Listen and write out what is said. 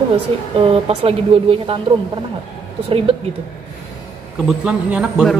Nggak sih pas lagi dua-duanya tantrum pernah nggak? Terus ribet gitu. Kebetulan ini anak baru.